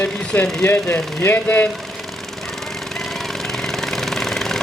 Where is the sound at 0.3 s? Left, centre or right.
Left.